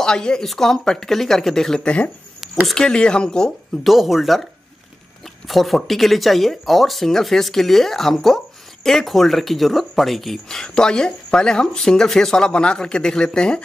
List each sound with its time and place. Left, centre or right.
0.0 s speech: centre